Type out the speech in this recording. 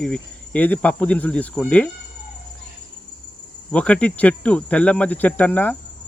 ఏది పప్పు దినుసులు తీసుకోండి. ఒకటి చెట్టు, తెల్ల మద్ది చెట్టు అన్నా,